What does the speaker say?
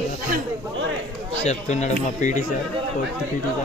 చెప్తున్నాడు మా PT sir, coach PT sir.